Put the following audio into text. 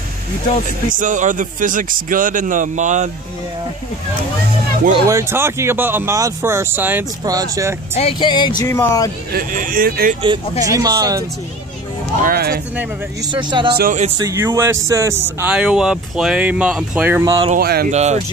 You don't speak. So are the physics good in the mod? Yeah. We're talking about a mod for our science project. AKA Gmod. Okay, Gmod. I just sent it to you. All right. What's the name of it? You search that up. So it's the USS Iowa player model and.